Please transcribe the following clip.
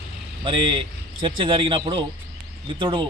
మరి చర్చ జరిగినప్పుడు మిత్రుడు.